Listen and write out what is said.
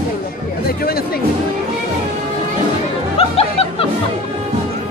Are they doing a thing?